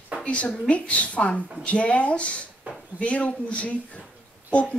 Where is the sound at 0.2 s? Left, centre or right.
Left.